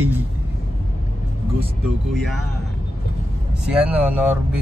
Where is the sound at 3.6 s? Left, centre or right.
Centre.